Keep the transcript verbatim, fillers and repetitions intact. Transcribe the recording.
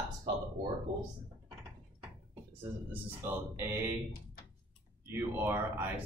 It's called the auricles. This is this is spelled A U R I.